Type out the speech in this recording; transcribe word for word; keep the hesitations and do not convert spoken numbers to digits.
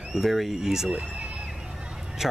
very easily.